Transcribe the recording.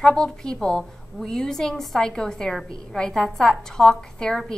Troubled people using psychotherapy, right? That's that talk therapy.